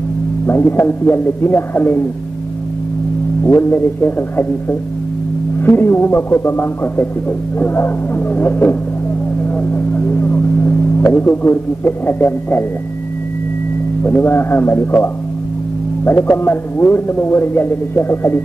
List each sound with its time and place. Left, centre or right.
0.5 s a man's voice: left
3.4 s a man's voice: left
9.7 s a sound: left
11.1 s a man's voice: left
14.0 s a man's voice: left